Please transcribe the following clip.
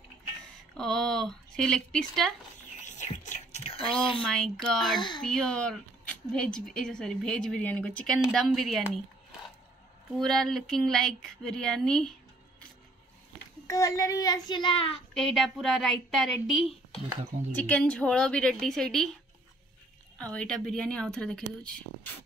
ଓ, ସେଇ ଲେଗ ପିସ୍ଟା। ଓ ମାଇ ଗଡ୍, pure veg, ଏ ସରି, veg biryani, chicken ଦମ୍ ବିରିୟାନୀ, ପୁରା looking like biryani. Colour ବି ଆସିଲା। ଏଇଟା ପୁରା ରାଇତା ରେଡି, ଚିକେନ ଝୋଳ ବି ରେଡି ସେଇଠି। ଆଉ ଏଇଟା ବିରିୟାନୀ ଆଉ ଥରେ ଦେଖେଇ ଦଉଛି।